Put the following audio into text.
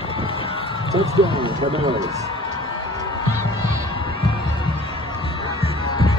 Touchdown, Primaris.